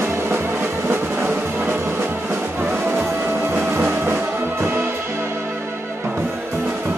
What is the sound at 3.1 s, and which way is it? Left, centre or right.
Music, right.